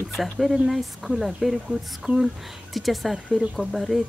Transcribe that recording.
It's a very nice school, a very good school. Teachers are very cooperative.